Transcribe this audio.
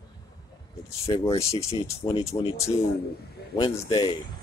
It's February 16th, 2022, Wednesday.